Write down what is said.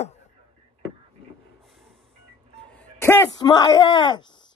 Kiss my ass!